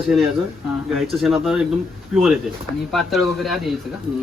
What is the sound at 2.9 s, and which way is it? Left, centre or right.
Speech, centre.